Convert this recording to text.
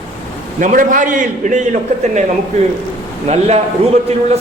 നമ്മുടെ ഭാര്യയിൽ ഇണയിലൊക്കെ തന്നെ നമുക്ക് നല്ല രൂപത്തിലുള്ള.